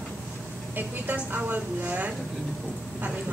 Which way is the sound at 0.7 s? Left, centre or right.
Right.